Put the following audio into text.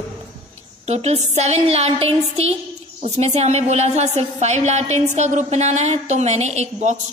Total 7 लालटेन्स थी, उसमें से हमें बोला था सिर्फ 5 लालटेन्स का ग्रुप बनाना है, तो मैंने एक बॉक्स।